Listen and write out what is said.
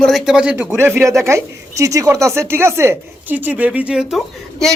দেখতে পাচ্ছেন, একটু ঘুরে ফিরে দেখাই, চিচি করতেছে, ঠিক আছে, চিচি বেবি যেহেতু এই।